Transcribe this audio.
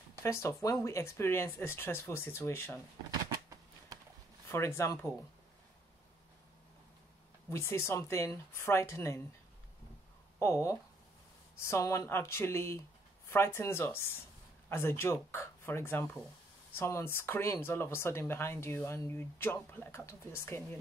First off, when we experience a stressful situation, for example, we see something frightening or someone actually frightens us as a joke, for example, someone screams all of a sudden behind you and you jump like out of your skin.